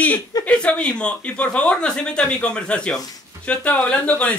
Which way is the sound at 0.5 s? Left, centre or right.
Centre.